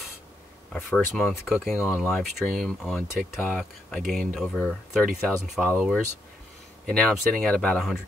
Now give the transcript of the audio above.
My first month cooking on live stream on TikTok, I gained over 30,000 followers, and now I'm sitting at about 100.